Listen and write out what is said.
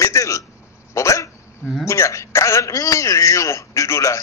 Mete l. Konprann? Kounye a, 40 milyon de dola.